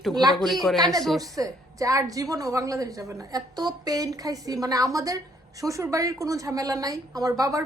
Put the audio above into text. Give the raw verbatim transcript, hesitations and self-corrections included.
একটু ঘোরাঘুরি করে লাকি কানে আসি। ধরছে যে আর জীবনও বাংলাদেশ যাবে না। এত পেইন খাইছি, মানে আমাদের শ্বশুর বাড়ির কোনো ঝামেলা নাই, আমার বাবার।